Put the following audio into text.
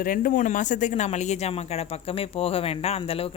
2-3 மாதத்துக்கு நான் மளிகை ஜாமான் கடை பக்கமே போக வேண்டாம், அந்தளவுக்கு.